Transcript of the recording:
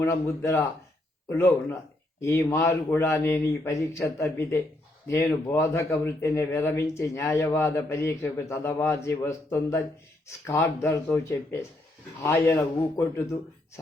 ముద్రలో ఉన్నారు. ఈ మారు కూడా నేను ఈ పరీక్ష తప్పితే నేను బోధక వృత్తిని విరమించి న్యాయవాద పరీక్షకు చదవాల్సి వస్తుందని స్కాట్ దొరతో చెప్పేసి ఆయన ఊకొట్టుతూ.